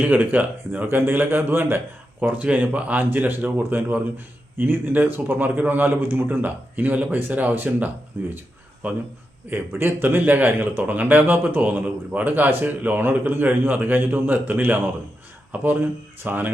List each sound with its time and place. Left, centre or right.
0.0 s speech: right
2.2 s speech: right
9.5 s speech: right